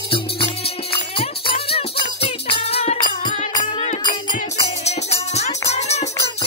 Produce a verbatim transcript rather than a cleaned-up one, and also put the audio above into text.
सर्प पिटारा राणा जी ने भेजा, सर्प।